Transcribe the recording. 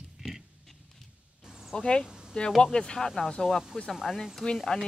Okay, the wok is hot now, so I put some onion, green onion.